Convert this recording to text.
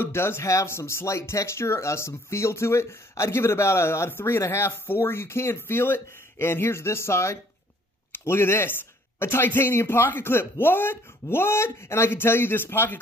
Does have some slight texture, some feel to it. I'd give it about a 3.5, 4. You can feel it. And here's this side. Look at this. A titanium pocket clip. What? What? And I can tell you this pocket